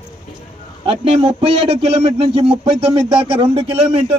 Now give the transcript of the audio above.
అట్నే 37 కిలోమీటర్ నుంచి 39 దాకా 2 కిలోమీటర్.